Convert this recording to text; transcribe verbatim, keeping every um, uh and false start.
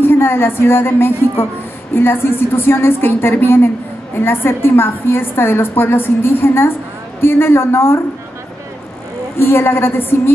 Indígena de la Ciudad de México y las instituciones que intervienen en la séptima fiesta de los pueblos indígenas, tiene el honor y el agradecimiento.